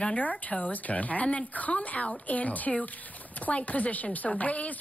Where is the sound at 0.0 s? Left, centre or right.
Left.